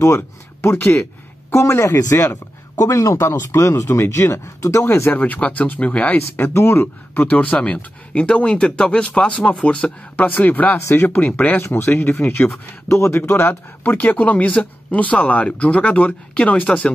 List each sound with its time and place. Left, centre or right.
0.0 s speech: left
1.5 s speech: left
5.1 s speech: left
6.5 s speech: left
7.2 s speech: left
10.1 s speech: left
11.6 s speech: left